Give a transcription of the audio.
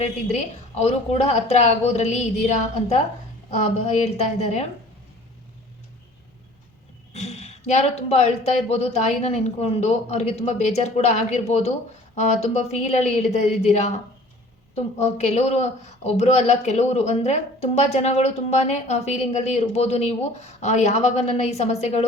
ಇದ್ರಿ, ಅವರು ಕೂಡ ಹತ್ರ ಆಗೋದ್ರಲ್ಲಿ ಇದ್ದೀರಾ ಅಂತ ಹೇಳ್ತಾ ಇದ್ದಾರೆ. ಯಾರೋ ತುಂಬ ಅಳ್ತಾ ಇರ್ಬೋದು ತಾಯಿನ ನೆನ್ಕೊಂಡು, ಅವ್ರಿಗೆ ತುಂಬ ಬೇಜಾರು ಕೂಡ ಆಗಿರ್ಬೋದು. ತುಂಬ ಫೀಲಲ್ಲಿ ಇಳಿದ ಇದ್ದೀರಾ. ಕೆಲವರು, ಒಬ್ಬರು ಅಲ್ಲ, ಕೆಲವರು ಅಂದರೆ ತುಂಬ ಜನಗಳು ತುಂಬಾ ಫೀಲಿಂಗಲ್ಲಿ ಇರ್ಬೋದು ನೀವು. ಯಾವಾಗ ನನ್ನ ಈ ಸಮಸ್ಯೆಗಳು.